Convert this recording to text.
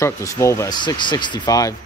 Truck, this Volvo 665.